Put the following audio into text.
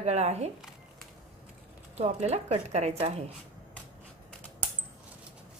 गळा आहे तो आपल्याला कट करायचा आहे.